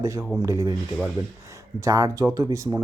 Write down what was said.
বাংলাদেশে home delivery নিতে পারবেন। যার যত পিস মনে।